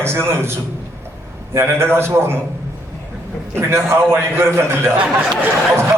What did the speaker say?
പൈസ എന്ന് ചോദിച്ചു. ഞാൻ എന്റെ കാശ് പറഞ്ഞു. പിന്നെ ആ വഴിക്ക് വരെ കണ്ടില്ല.